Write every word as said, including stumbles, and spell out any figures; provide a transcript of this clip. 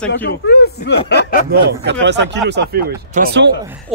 Kilos. Non, quatre-vingt-cinq kilos ça fait, oui. De toute façon,